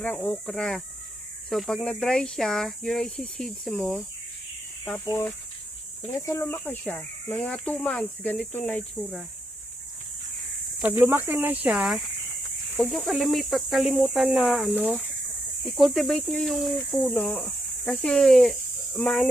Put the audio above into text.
Okra. So, pag na-dry siya, yun ang isi-seeds mo. Tapos, hanggang sa lumaki siya, mga 2 months, ganito na itsura. Pag lumaki na siya, huwag nyo kalimutan na ano, i-cultivate nyo yung puno. Kasi, maano.